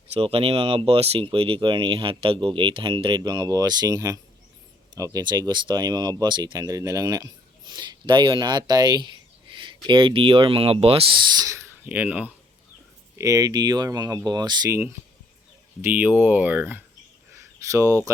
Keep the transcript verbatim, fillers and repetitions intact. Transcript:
So kani mga bossing, pwede ko ni ihatag og eight hundred mga bossing ha. Okay, say gusto ni mga boss, eight hundred na lang na. Dayon natay Air Dior mga boss. Yan oh. Air Dior mga bossing. Dior. So.